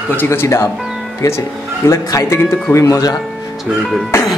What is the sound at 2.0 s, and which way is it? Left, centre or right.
Speech, left.